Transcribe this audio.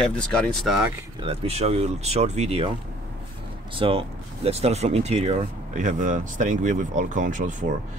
Have this car in stock. Let me show you a short video. So let's start from interior. You have a steering wheel with all controls for